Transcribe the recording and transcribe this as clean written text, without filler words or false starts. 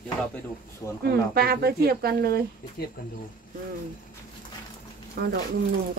เดี๋ยวเราไปดูสวนของเรา ไปเอาไปเทียบกันเลย ไปเทียบกันดู เอาดอกหนุ่มๆ